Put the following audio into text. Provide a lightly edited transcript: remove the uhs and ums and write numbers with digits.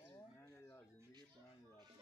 میں یار زندگی بنائی یار۔